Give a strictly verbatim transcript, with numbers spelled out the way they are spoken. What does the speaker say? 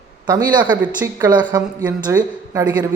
தமிழக வெற்றிக் கழகம் என்று நடிகர்.